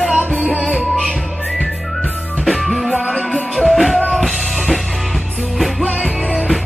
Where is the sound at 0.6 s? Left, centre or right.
Right.